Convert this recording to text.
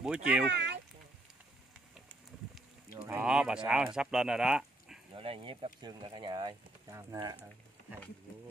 Buổi chiều. Đó, bà Sáu sắp lên rồi đó. Vô đây nhiếp cấp xương rồi cả nhà ơi. Nè.